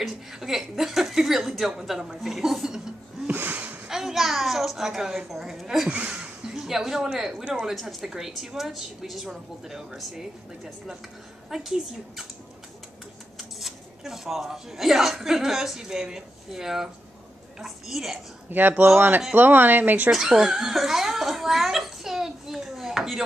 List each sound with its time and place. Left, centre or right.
0.0 s a woman's voice: centre
3.3 s a sound: right
3.8 s a woman's voice: centre
5.9 s a sound: right
6.5 s a woman's voice: centre
13.4 s a woman's voice: centre
18.5 s speech: right
20.1 s speech: centre